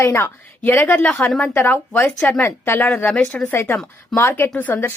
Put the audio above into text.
అయిన ఎరగర్ల Hanumantharao, vice chairman Tallada Ramesh సైతం మార్కెట్ను సందర్శించారు.